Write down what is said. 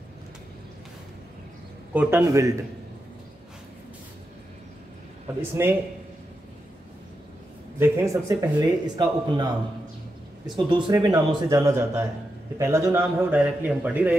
Cotton wilt. अब इसमें देखेंगे सबसे पहले इसका उपनाम, इसको दूसरे भी नामों से जाना जाता है। ये पहला जो नाम है वो डायरेक्टली हम पढ़ ही रहे।